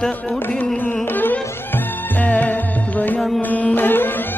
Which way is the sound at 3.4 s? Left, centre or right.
Left.